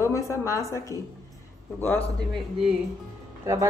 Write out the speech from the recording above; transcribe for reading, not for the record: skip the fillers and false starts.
Amo essa massa aqui. Eu gosto de trabalhar.